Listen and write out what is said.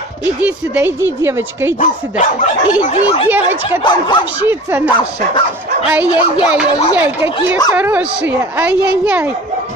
Иди сюда, иди, девочка, иди сюда. Иди, девочка, танцовщица наша. Ай-яй-яй-яй-яй, какие хорошие. Ай-яй-яй.